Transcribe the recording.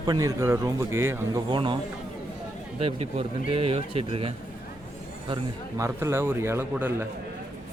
பண்ணியிருக்கிற ரூமுக்கு அங்கே போனோம். இதான் எப்படி போகிறதுன்ட்டு யோசிச்சுட்டு இருக்கேன். பாருங்கள், மரத்தில் ஒரு இலை கூட இல்லை.